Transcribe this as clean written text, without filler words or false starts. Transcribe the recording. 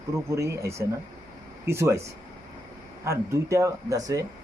পুরোপুরি আইছে না, কিছু আইছে। আর দুইটা গাছে।